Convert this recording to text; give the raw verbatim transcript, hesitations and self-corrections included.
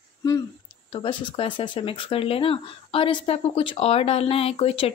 हम्म तो बस इसको ऐसे ऐसे मिक्स कर लेना। और इस पर आपको कुछ और डालना है, कोई चटनी।